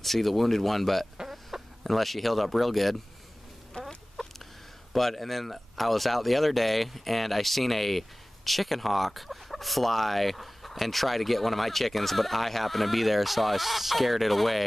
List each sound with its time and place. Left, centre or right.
0.0 s speech: centre
3.8 s chicken: left
4.9 s speech: centre